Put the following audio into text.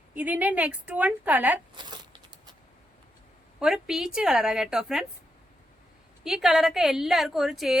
ഇതിന്റെ next one colour ഒരു peach കളറാണ് കേട്ടോ ഫ്രണ്ട്സ്. ഈ കളറൊക്കെ എല്ലാവർക്കും ഒരു.